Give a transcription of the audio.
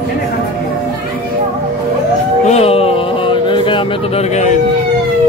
डर गया मैं तो, डर गया।